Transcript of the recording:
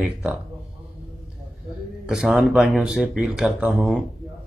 एकता। किसान भाइयों से अपील करता हूँ।